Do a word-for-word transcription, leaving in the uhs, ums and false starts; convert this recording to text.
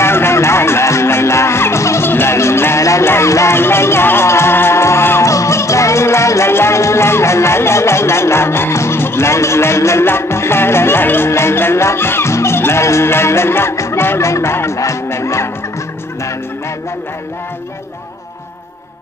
La la la la la la la la la la la la la la la la la la la la la la la la la la la la la la la la la la la la la la la la.